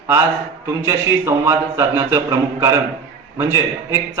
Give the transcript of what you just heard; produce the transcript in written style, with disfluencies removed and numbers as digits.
आज तुमच्याशी संवाद साधण्याचं प्रमुख कारण म्हणजे एक.